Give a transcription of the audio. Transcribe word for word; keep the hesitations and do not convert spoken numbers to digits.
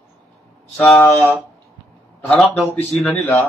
Sa harap ng opisina nila.